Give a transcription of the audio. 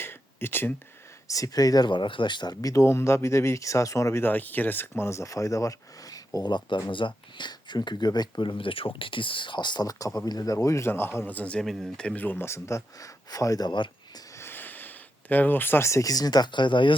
İçin spreyler var arkadaşlar. Bir doğumda bir de 1-2 saat sonra bir daha iki kere sıkmanızda fayda var oğlaklarınıza. Çünkü göbek bölümü de çok titiz, hastalık kapabilirler. O yüzden ahırınızın zemininin temiz olmasında fayda var. Değerli dostlar, 8. dakikadayız.